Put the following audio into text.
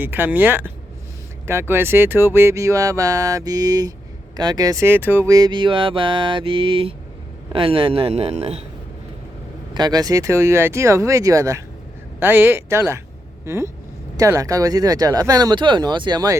ခင်ဗျကာကွယ်ဆေးထိုးပေးပြီးသွားပါပြီ။ကာကွယ်ဆေးထိုးပေးပြီးသွားပါပြီ။အနာနာနာနာကာကွယ်ဆေးထိုးပြီးသွားကြည့်ပါဖေဖေကြည့်ပါသား။ဒါရေကြောက်လားဟမ်ကြောက်လားကာကွယ်ဆေးထိုးကြောက်လားအသံတော့မထွက်ဘူးနော်ဆရာမ။